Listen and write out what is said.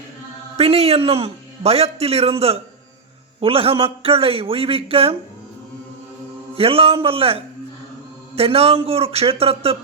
பிணி என்னும் பயத்திலிருந்து உலக மக்களை உய்விக்க எல்லாம் வல்ல தென்னாங்கூர் க்ஷேத்திரத்து.